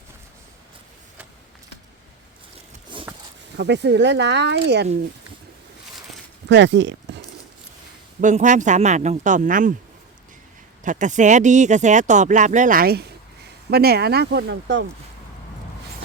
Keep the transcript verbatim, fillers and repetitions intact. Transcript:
เขาไปซื้อหลายๆอัน เพื่อสิ เบิ่งความสามารถน้องต้อมนำถ้ากระแสดีกระแสตอบรับหลายๆบ่แน่อนาคตน้องต้อม